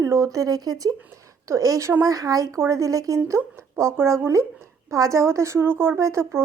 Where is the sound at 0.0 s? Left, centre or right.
Right.